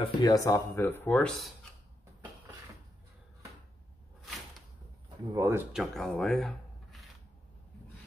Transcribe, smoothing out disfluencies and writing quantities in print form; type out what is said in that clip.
FPS off of it, of course. Move all this junk out of the way.